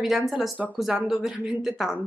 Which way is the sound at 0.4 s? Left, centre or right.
Centre.